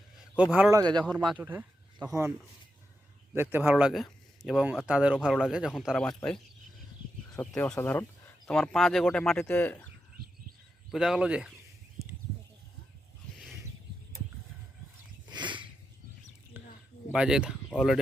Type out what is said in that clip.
খুব ভালো লাগে যখন মাছ ওঠে, তখন দেখতে ভালো লাগে এবং তাদেরও ভালো লাগে যখন তারা মাছ পায়। সত্যি অসাধারণ। তোমার পা যে গোটে মাটিতে বোঝা গেল যে বাজে অলরেডি।